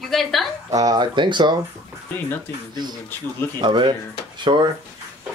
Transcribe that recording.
You guys done? I think so. Ain't nothing to do when she was looking at the mirror. Sure.